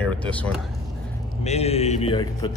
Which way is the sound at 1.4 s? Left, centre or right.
Left.